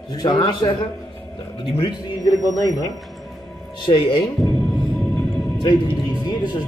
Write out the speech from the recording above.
Dus ik zou haast zeggen, die minuten die wil ik wel nemen. C1, 2, 3, 3, 4, dus dat is